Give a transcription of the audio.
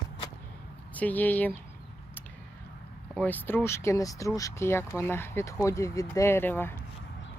Цієї ось стружки, не стружки, як вона, відходів від дерева.